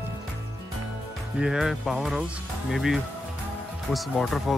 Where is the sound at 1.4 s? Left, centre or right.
Centre.